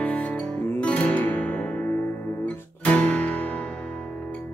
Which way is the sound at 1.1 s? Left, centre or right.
Left.